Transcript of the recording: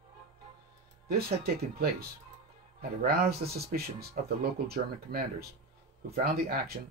This had taken place and aroused the suspicions of the local German commanders, who found the action